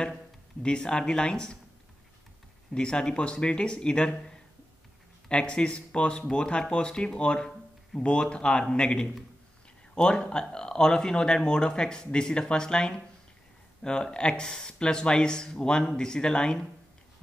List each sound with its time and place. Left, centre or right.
0.6 s speech: centre
2.7 s speech: centre